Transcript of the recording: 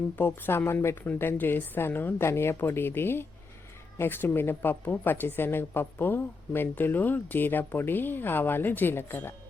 పోపు సామాన్ పెట్టుకుంటాను చూపిస్తాను. ధనియా పొడి ఇది. నెక్స్ట్ మినపప్పు, పచ్చిశనగపప్పు, మెంతులు, జీరా పొడి, ఆవాలు, జీలకర్ర.